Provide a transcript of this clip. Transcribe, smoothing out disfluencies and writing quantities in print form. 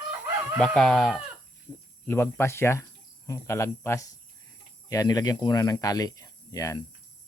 Baka lumagpas siya, kalagpas. Yan, nilagyan ko muna ng tali. Yan.